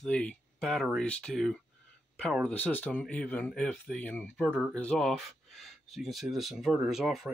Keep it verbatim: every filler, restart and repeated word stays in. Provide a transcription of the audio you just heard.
The batteries to power the system even if the inverter is off. So you can see this inverter is off right